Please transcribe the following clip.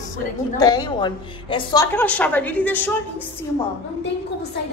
Por aqui não tem, homem. É só aquela chave ali, ele deixou ali em cima. Não tem como sair.